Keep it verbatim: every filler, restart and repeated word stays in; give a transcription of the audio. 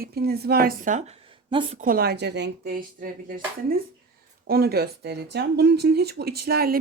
İpiniz varsa nasıl kolayca renk değiştirebilirsiniz onu göstereceğim. Bunun için hiç bu içlerle